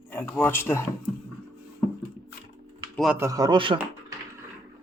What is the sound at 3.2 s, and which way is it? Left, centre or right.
Speech, centre.